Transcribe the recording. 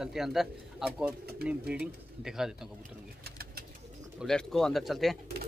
चलते हैं अंदर, आपको अपनी ब्रीडिंग दिखा देता हूँ कबूतरों की। तो let's go, अंदर चलते हैं।